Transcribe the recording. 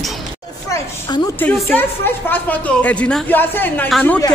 French. I no tell you say get French passport o. Edina, you are saying Nigeria. I no.